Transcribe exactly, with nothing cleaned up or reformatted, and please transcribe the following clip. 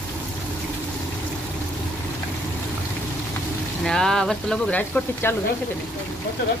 અને આ વસ્તુ લગભગ રાજકોટથી જ ચાલુ થઈ છે કે નહીં?